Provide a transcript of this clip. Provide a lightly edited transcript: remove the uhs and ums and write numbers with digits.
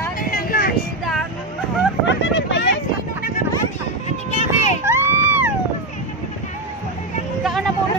Ikaw na.